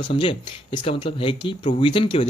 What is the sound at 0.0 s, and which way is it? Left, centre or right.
Speech, centre.